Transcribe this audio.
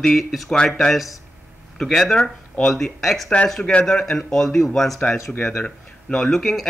The square tiles together, all the X tiles together, and all the ones tiles together. Now looking